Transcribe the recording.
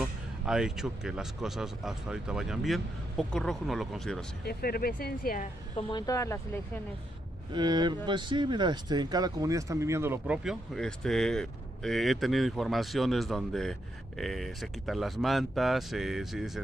Ha hecho que las cosas hasta ahorita vayan bien. Foco rojo no lo considero así. Efervescencia, como en todas las elecciones. Pues sí, mira, en cada comunidad están viviendo lo propio. He tenido informaciones donde se quitan las mantas, se